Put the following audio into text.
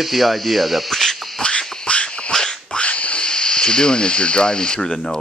Get the idea that what you're doing is you're driving through the nose.